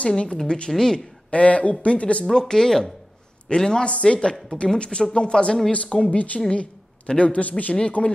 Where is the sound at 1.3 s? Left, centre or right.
Left.